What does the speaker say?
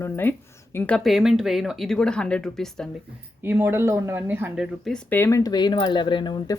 ఉన్నాయి. ఇంకా పేమెంట్ వేయని, ఇది కూడా 100 రూపీస్ అండి. ఈ మోడల్లో ఉన్నవన్నీ 100 రూపీస్. పేమెంట్ వేయని వాళ్ళు ఎవరైనా ఉంటే.